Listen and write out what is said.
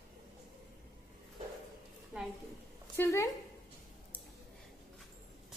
19. Children,